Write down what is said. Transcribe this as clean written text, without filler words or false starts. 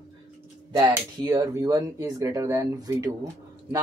That here V1 is greater than V2.